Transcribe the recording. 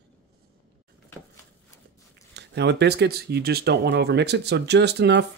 Now with biscuits, you just don't want to overmix it, so just enough